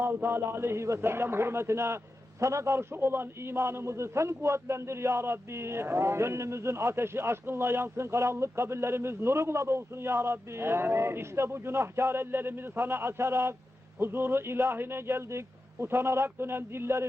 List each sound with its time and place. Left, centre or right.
0.0 s a man's voice: right